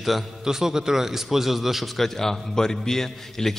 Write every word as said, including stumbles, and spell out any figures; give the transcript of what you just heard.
Это то слово, которое используется для того, чтобы сказать о борьбе или.